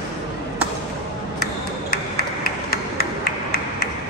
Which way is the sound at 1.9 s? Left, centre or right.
Left.